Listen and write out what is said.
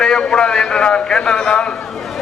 செய்யக்கூடாது என்று நான் கேட்டதனால்.